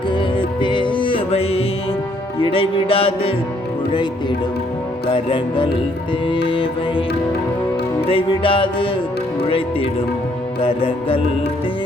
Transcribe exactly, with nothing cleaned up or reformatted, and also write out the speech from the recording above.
தேவை, இடைவிடாது உழைத்திடும் கரங்கள் தேவை, இடைவிடாது உழைத்திடும் கரங்கள்.